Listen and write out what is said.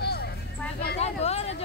Vai agora.